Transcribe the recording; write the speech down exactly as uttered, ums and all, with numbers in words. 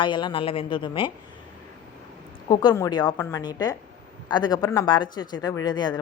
காயெல்லாம் நல்லா வெந்ததுமே குக்கர் மூடி ஓப்பன் பண்ணிவிட்டு அதுக்கப்புறம் நம்ம அரைச்சி வச்சுக்கிற விழுதி அதில்.